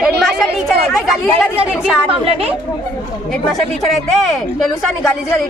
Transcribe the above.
Head master teacher అయితే గలీజ్గా తిట్టింది sir. Head master teacher అయితే తెలుగు సార్ని గలీజ్గా.